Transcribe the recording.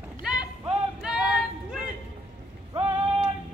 Left, left, wing. Right.